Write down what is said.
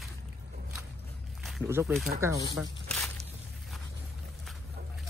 Độ dốc đây khá cao các bác.